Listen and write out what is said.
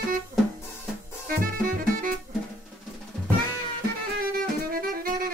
(no speech)